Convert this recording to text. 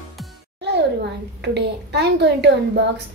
Hello everyone, today I am going to unbox